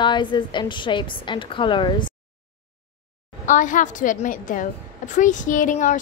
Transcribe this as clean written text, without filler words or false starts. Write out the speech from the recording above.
Sizes and shapes and colors. I have to admit though, appreciating our